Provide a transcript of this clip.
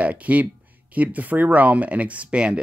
Keep the free roam and expand it.